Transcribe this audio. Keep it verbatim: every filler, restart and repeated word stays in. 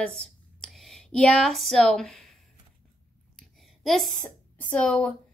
Yeah, so this, so.